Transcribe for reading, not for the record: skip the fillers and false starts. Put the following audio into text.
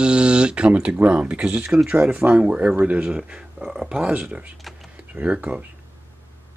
coming to ground, because it's going to try to find wherever there's a positive. So here it goes.